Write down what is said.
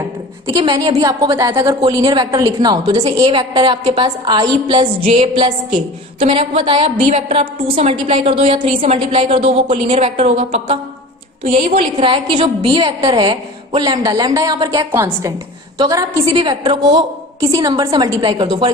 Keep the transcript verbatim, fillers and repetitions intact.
देखिए मैंने अभी आपको बताया था अगर कोलिनियर वेक्टर लिखना हो तो जैसे ए वेक्टर है आपके पास i plus j plus k, तो मैंने आपको बताया बी वेक्टर आप टू से मल्टीप्लाई कर दो या थ्री से मल्टीप्लाई कर दो, वो कोलिनियर वेक्टर होगा पक्का। तो यही वो लिख रहा है कि जो बी वेक्टर है वो लैम्डा, लैम्डा यहाँ पर क्या है, कांस्टेंट। तो अगर आप किसी भी वेक्टर को किसी नंबर से मल्टीप्लाई कर दो, फॉर।